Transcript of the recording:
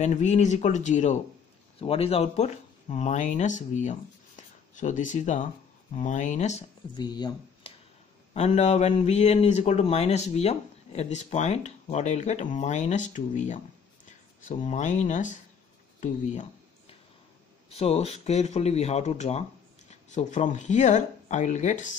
When Vin is equal to 0, so what is the output? Minus Vm. So this is the minus Vm. And when Vn is equal to minus Vm, at this point what I will get? Minus 2Vm. So minus 2Vm. So carefully we have to draw. So from here I will get